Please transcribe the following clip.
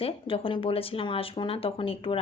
যখনই বলেছিলাম আসবো না তখন একটু।